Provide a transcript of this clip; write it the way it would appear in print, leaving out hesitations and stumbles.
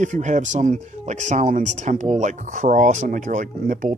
If you have some like Solomon's Temple like cross and like your like nipple.